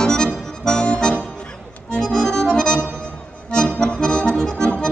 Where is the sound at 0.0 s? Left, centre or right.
Centre.